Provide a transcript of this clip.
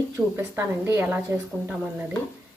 చూపిస్తానండి ఎలా చేసుకుంటామన్నది.